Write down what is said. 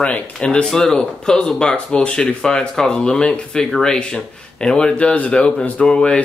Frank. And this little puzzle box bullshit he finds called the Lament Configuration. And what it does is it opens doorways.